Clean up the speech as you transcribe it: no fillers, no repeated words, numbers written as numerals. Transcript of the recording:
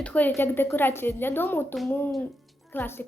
Підходять як декорації для дому, тому класний.